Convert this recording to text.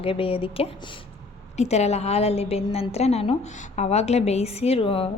ಬೇಯೋದಕ್ಕೆ. ಈ ಥರ ಎಲ್ಲ ಹಾಲಲ್ಲಿ ಬೆಂದ ನಂತರ ನಾನು ಆವಾಗಲೇ ಬೇಯಿಸಿ.